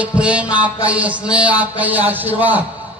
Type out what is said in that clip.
प्रेम, आपका ये स्नेह, आपका ये आशीर्वाद।